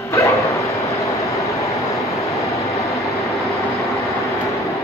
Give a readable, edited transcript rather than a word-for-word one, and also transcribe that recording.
(no speech)